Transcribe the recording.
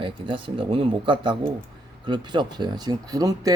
예, 괜찮습니다. 오늘 못 갔다고 그럴 필요 없어요. 지금 구름대.